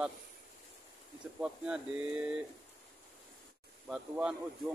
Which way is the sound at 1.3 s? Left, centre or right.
Centre.